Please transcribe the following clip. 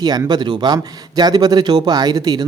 50 രൂപ. ജാതിപത്രി ചുവപ്പ് 1200.